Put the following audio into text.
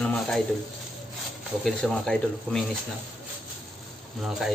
Mga ka-idol. Okay na siya mga ka-idol, kuminis na mga ka-idol.